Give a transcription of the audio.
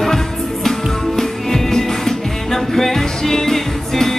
And I'm crashing into.